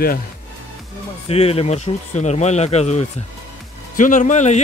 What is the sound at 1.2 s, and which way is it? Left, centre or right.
Speech, left.